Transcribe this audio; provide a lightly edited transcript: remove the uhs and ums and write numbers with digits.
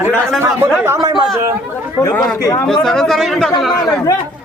काम आहे माझं. सरळ सरळ.